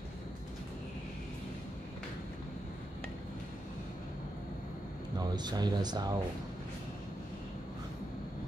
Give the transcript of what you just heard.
Rồi xoay ra sau.